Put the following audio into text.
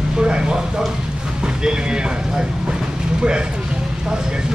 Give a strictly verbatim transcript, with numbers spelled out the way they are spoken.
过来我走，一个两个啊，来，尾来，打一个。